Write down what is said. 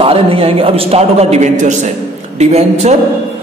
सारे नहीं आएंगे। अब स्टार्ट होगा डिबेंचर से। डिबेंचर।